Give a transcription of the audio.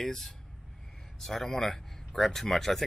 So I don't want to grab too much. I think